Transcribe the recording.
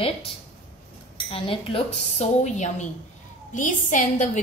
And it looks so yummy. Please send the